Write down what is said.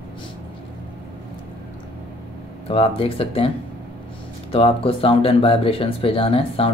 तो आप देख सकते हैं। तो आपको sound and vibrations पे जाना है। साउंड।